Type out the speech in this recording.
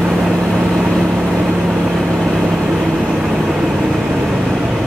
(no speech)